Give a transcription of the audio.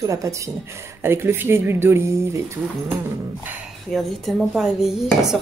La pâte fine, avec le filet d'huile d'olive et tout. Regardez, tellement pas réveillée, j'ai sorti.